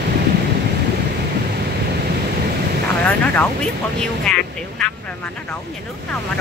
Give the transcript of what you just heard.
Trời ơi, nó đổ biết bao nhiêu ngàn triệu năm rồi mà nó đổ nhà nước đâu mà.